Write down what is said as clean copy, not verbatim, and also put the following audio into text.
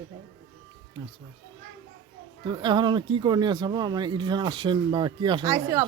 আচ্ছা, তো এখন আমরা কী করে নিয়ে আসবো, মানে এডুকেশন আসছেন বা কি আসা? আইসি।